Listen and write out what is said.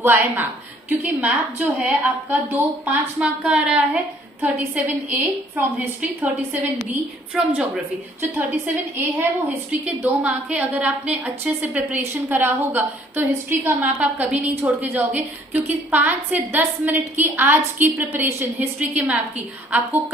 Why map? क्योंकि map जो है आपका 2-5 मार्क का आ रहा है, 37A from history, 37B from geography. जो 37A है वो हिस्ट्री के 2 मार्क है। अगर आपने अच्छे से प्रिपरेशन करा होगा तो हिस्ट्री का मैप आप कभी नहीं छोड़ के जाओगे, क्योंकि 5 से 10 मिनट की आज की प्रिपरेशन हिस्ट्री के मैप की आपको।